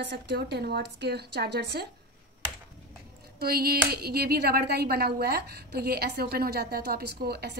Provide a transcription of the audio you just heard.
सकते हो 10 वाट्स के चार्जर से। तो ये भी रबड़ का ही बना हुआ है, तो ये ऐसे ओपन हो जाता है, तो आप इसको ऐसे।